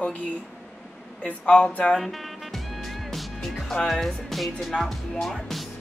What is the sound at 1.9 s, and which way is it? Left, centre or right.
Music, centre.